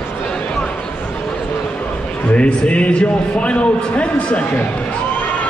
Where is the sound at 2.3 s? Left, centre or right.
Left.